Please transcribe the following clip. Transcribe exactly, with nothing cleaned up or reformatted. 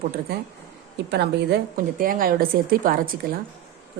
போட்டிருக்கேன். இப்போ நம்ம இதை கொஞ்சம் தேங்காயோட சேர்த்து இப்போ அரைச்சிக்கலாம்.